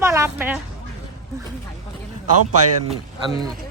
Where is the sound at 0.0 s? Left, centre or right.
Centre.